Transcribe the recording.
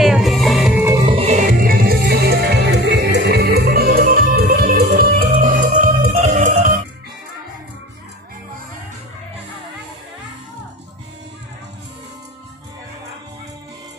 โอเค